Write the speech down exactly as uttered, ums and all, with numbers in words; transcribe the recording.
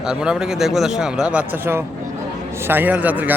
আর মোটামুটি কিন্তু দেখবো দর্শক আমরা বাচ্চা সহ শাহিওয়াল জাতের।